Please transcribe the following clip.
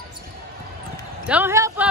Don't help her.